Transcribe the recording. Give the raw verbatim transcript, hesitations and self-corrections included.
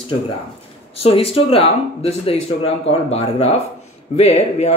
Histogram. So histogram, this is the histogram called bar graph, where we have